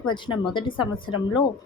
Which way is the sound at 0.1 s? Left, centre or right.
Centre.